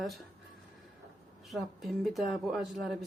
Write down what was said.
Rabbim bir daha bu acıları.